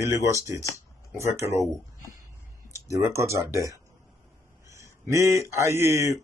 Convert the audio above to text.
Ní Lagos State, mo fẹ́ kẹ́ lọ wò, the records are there. Ní ayé.